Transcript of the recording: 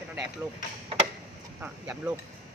Cho nó đẹp luôn. Dặm luôn.